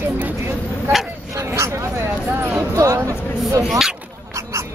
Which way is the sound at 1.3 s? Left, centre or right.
Right.